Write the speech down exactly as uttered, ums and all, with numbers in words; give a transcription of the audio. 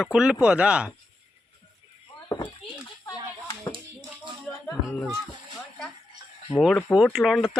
కుళ్ళిపోదా? మూడు పూట్లు వండుతా.